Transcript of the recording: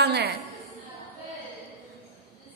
வாங்க.